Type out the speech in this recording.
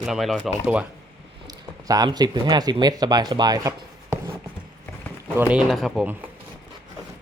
หน้าไม้ลอย2ตัว 30-50 เมตรสบายๆครับ ตัวนี้นะครับผม